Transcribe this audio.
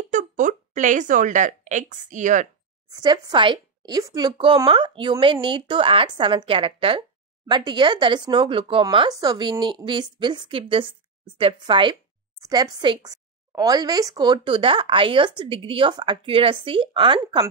To put placeholder X here. Step 5. If glaucoma, you may need to add 7th character. But here there is no glaucoma, so we will skip this step 5. Step 6. Always code to the highest degree of accuracy and